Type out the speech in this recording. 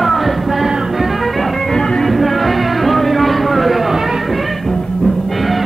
Sam. Hurry up, hurry up.